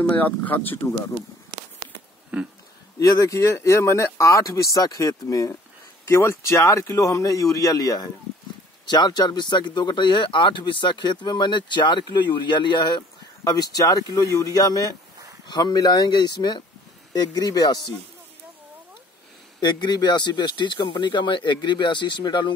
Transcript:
मैं आज खाद छीटूंगा। ये देखिए, ये मैंने 8 बिस्सा खेत में केवल 4 किलो हमने यूरिया लिया है। 4-4 बिस्सा की 2 कटाई है। 8 बिस्सा खेत में मैंने 4 किलो यूरिया लिया है। अब इस 4 किलो यूरिया में हम मिलाएंगे इसमें एग्री 82 वेस्टीज कंपनी का मैं एग्री 82 इसमें डालूंगा।